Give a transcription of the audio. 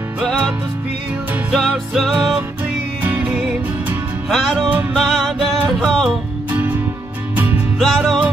But those feelings are so fleeting. I don't mind at all. I don't.